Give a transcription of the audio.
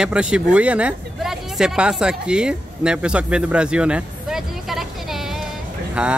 É pra Shibuya, né? Você passa aqui, né? O pessoal que vem do Brasil, né? Brasil.